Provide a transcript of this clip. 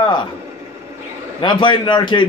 Now I'm playing in arcade